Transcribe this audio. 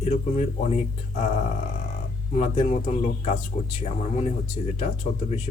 এরকমের অনেক ওনাদের মতন লোক কাজ করছে আমার মনে হচ্ছে, যেটা ছদ্মবেশী।